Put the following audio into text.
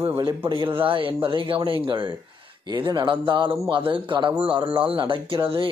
வெளிப்படுகிறதா என்பதை கவனியுங்கள். எது நடந்தாலும் அது கடவுள் அருளால் நடக்கிறது.